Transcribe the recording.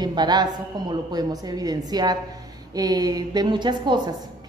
Embarazo, como lo podemos evidenciar, de muchas cosas.